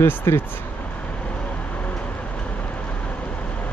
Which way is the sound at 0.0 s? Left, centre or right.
Left.